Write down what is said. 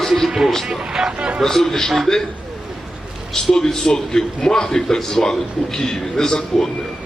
Скажу просто, на сьогоднішній день 100% мафів так званих у Києві незаконних.